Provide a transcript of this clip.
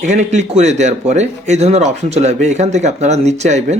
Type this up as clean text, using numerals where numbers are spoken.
এখানে ক্লিক করে দেওয়ার পরে এই ধরনের অপশন চলে আসবে। এখান থেকে আপনারা নিচে আসবেন।